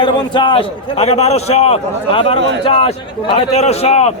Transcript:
50, আগে 1200, 1250, আগে 1300।